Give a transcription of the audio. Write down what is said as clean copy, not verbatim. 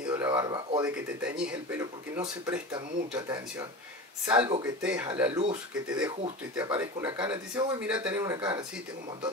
La barba o de que te teñís el pelo, porque no se presta mucha atención. Salvo que estés a la luz, que te dé justo y te aparezca una cana, te dice, uy, mirá, tenés una cana, sí, tengo un montón.